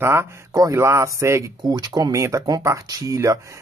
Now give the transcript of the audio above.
tá? Corre lá, segue, curte, comenta, compartilha.